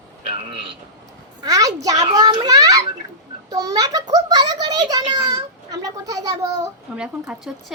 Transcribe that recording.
আর যাবো আমরা, তোমরা তো খুব ভালো করেই জানো আমরা কোথায় যাব। আমরা এখন খাচ্ছি হচ্ছে।